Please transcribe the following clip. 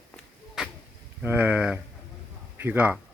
비가.